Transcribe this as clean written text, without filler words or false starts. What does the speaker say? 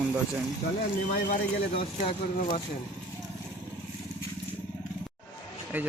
চলে নিমাই বাড়ি গেলে 10 টাকা করে বাসেন। এই যে।